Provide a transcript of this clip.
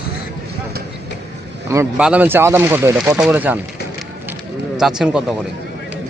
আমার বাদামের চা দাম কত? এটা কত করে চান? চাচ্ছেন কত করে?